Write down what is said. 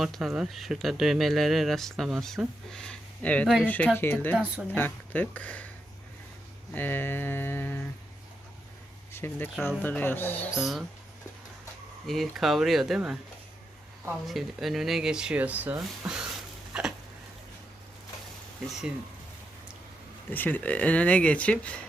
Ortalar şurada düğmelere rastlamasın. Evet, Böyle bu şekilde taktıktan sonra. Taktık. Şimdi kaldırıyorsun. İyi kavruyor, değil mi? Şimdi önüne geçiyorsun. Şimdi önüne geçip.